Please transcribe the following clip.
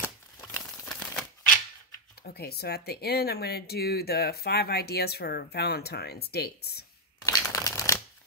Okay, so at the end, I'm going to do the 5 ideas for Valentine's dates.